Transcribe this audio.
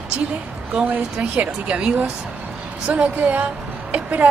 Chile como en el extranjero. Así que amigos, solo queda esperar.